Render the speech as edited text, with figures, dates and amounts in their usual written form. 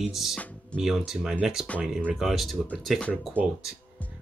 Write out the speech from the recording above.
Leads me on to my next point in regards to a particular quote.